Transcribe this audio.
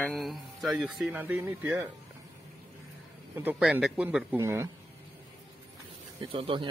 Yang Cayusi nanti ini dia untuk pendek pun berbunga. Ini contohnya